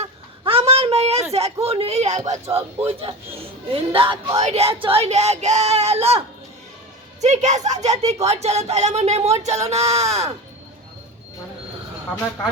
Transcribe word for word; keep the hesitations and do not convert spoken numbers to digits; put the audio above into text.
আমার মেয়ে সেখুনি একবার চোখ বুঝে নিন্দা করে চলে গেল। চিকিৎসা যদি করছিল তাহলে আমার মেয়ে মরছিল না। আপনার।